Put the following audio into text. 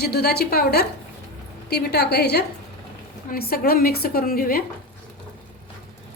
जी दुधाची पावडर ती बी टाकूया ह्याच्यात आणि सगळं मिक्स करून घेऊया.